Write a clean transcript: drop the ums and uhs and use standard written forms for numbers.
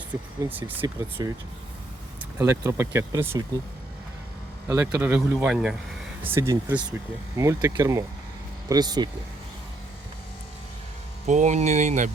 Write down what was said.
Функції всі працюють. Електропакет присутній. Електрорегулювання сидінь присутнє. Мультикермо присутнє. Повний набір.